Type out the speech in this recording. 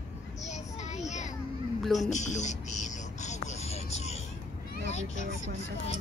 Yes, I am. Blue na blue. Grabe kaya kwanta.